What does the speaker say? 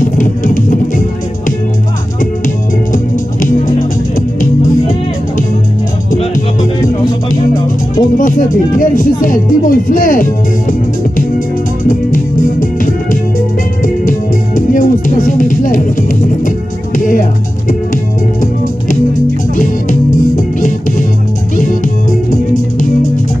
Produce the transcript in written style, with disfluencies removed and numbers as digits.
Po dwa sety. Pierwszy set, B-Boy Flair. Nieustraszony Flair. Yeah.